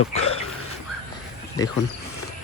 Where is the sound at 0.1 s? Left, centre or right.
Centre.